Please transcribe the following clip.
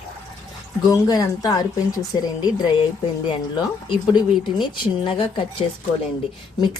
గోంగూర అంతా ఆరిపోయింది చూసారండి, డ్రై అయిపోయింది ఎండలో. ఇప్పుడు వీటిని చిన్నగా కట్ చేసుకోవాలండి.